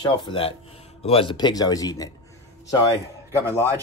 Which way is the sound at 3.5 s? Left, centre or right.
Centre.